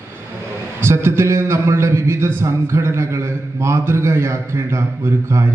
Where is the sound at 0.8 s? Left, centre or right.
Right.